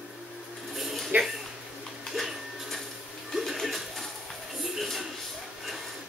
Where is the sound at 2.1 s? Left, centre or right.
Centre.